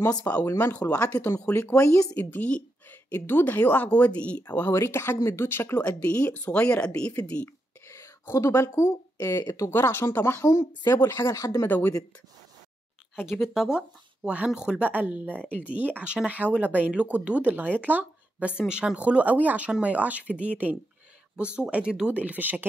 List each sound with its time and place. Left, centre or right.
0.2 s speech: centre
1.0 s speech: left
2.1 s a woman's voice: centre
4.7 s speech: left
6.0 s speech: centre
7.4 s speech: left
9.7 s speech: left
11.6 s speech: left
13.1 s speech: centre
14.9 s speech: centre
18.6 s speech: centre